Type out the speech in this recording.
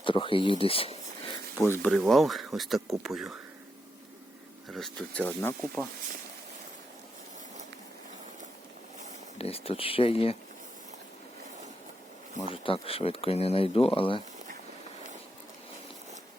Трохи їх десь позбривав, ось так купою. Ростуть, це одна купа. Десь тут ще є. Може, так швидко і не знайду, але.